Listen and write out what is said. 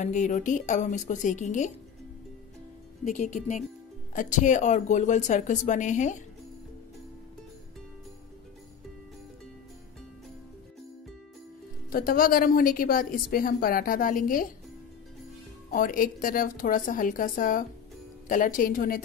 बन गई रोटी। अब हम इसको सेकेंगे। देखिए कितने अच्छे और गोल गोल सर्कल्स बने हैं। तो तवा गर्म होने के बाद इस पे हम पराठा डालेंगे और एक तरफ थोड़ा सा हल्का सा कलर चेंज होने।